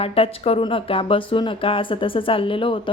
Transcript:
Touch करू नका, बसू नका, असं तसं चाललेलं होतं.